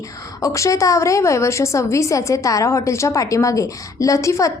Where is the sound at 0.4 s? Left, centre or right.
Left.